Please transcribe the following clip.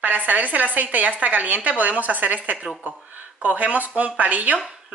Para saber si el aceite ya está caliente podemos hacer este truco. Cogemos un palillo,